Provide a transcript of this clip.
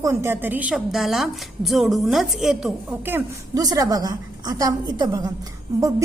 कोणत्या तरी शब्दाला जोडूनच येतो. ओके, दुसरा बघा, आता इथं बघा.